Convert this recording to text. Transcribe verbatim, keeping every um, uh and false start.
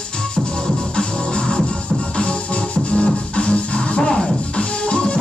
Five.